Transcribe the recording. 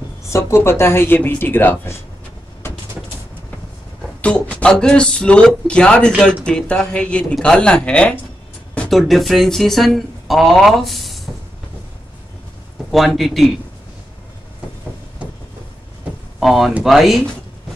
सबको पता है ये VT graph है। तो अगर स्लोप क्या रिजल्ट देता है ये निकालना है तो differentiation of quantity on y।